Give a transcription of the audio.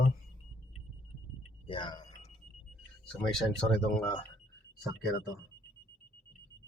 Yeah. So may sensor itong sakyan na to.